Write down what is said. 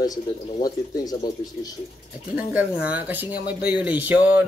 President on what he thinks about this issue. Ay, tinanggal nga kasi nga may violation.